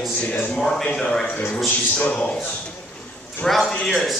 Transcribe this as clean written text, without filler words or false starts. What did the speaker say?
Agency as marketing director, which she still holds. Throughout the years,